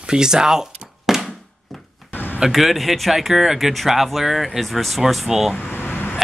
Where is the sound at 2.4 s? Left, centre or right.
Centre.